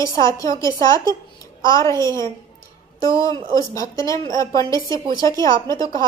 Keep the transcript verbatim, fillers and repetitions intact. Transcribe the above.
साथियों के साथ आ रहे हैं। तो उस भक्त ने पंडित से पूछा कि आपने तो कहा।